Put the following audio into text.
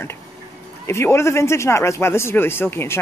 If you order the vintage Knotres, wow, this is really silky and shiny.